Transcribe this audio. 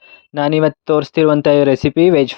ನಾನಿವತ್ತು ತೋರಿಸ್ತಿರುವಂಥ recipe veg.